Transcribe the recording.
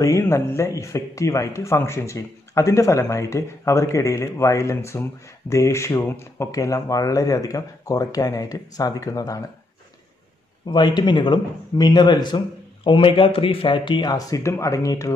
Brain നല്ല ഇഫക്റ്റീവായിട്ട് function ചെയ്യും. അതിൻ്റെ ഫലമായിട്ട് അവർക്കിടയിൽ വയലൻസും ദേഷ്യവും ഒക്കെയെല്ലാം വളരെയധികം കുറയ്ക്കാനായിട്ട് സാധിക്കുന്നതാണ്. വൈറ്റമിനുകളും മിനറൽസും ഒമേഗ-3 ഫാറ്റി ആസിഡും അടങ്ങിയിട്ടുള്ള